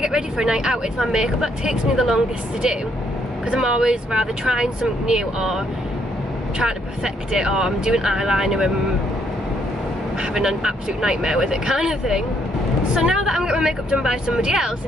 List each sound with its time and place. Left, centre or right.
0.0 s speech: centre
7.3 s speech: centre
10.3 s speech: centre